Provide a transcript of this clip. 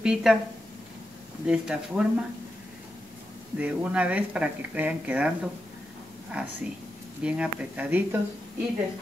Pita de esta forma, de una vez, para que vayan quedando así, bien apretaditos. Y después.